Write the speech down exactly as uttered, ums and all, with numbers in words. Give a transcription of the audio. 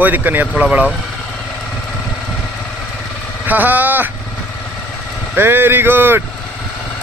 कोई दिक्कत नहीं है, थोड़ा बढ़ाओ। हाँ, वेरी गुड।